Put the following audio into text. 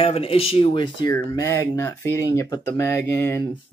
Have an issue with your mag not feeding, you put the mag in,